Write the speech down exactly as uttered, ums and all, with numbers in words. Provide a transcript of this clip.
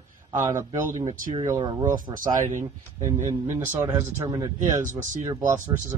on a building material or a roof or siding, and, and Minnesota has determined it is with Cedar Bluffs versus.